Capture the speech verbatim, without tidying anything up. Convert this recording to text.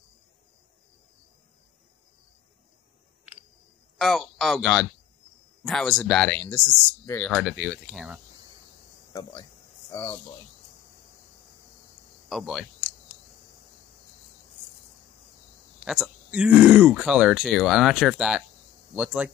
Oh, oh god. That was a bad aim. This is very hard to do with the camera. Oh boy. Oh boy. Oh boy. That's a ew color too. I'm not sure if that looked like